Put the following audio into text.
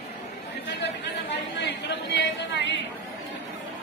तिकडच्या तिकडच्या लाईन इकडे कुणी यायचं नाही.